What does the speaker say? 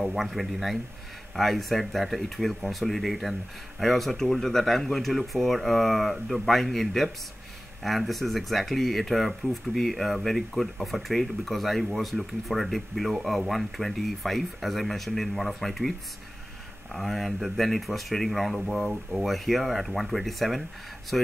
129. I said that it will consolidate, and I also told that I'm going to look for the buying in dips, and this is exactly it proved to be very good of a trade, because I was looking for a dip below 125, as I mentioned in one of my tweets, and then it was trading round about over here at 127. So